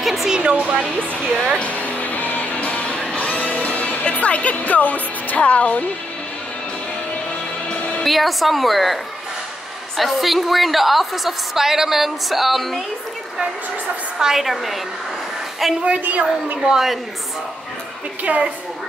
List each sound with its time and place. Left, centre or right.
0.0 s music: centre
0.4 s speech: right
1.6 s music: left
8.0 s a woman's voice: centre
14.1 s a woman's voice: centre
16.0 s a woman's voice: right
16.6 s a woman's voice: centre
18.3 s a woman's voice: right